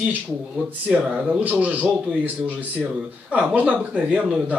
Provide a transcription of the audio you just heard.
Вот серая, да, лучше уже желтую, если уже серую. А, можно обыкновенную, да.